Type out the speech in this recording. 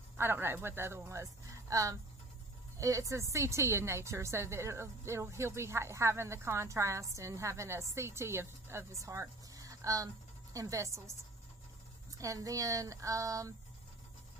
I don't know what the other one was. It's a CT in nature, so that he'll be having the contrast and having a CT of his heart and vessels. And then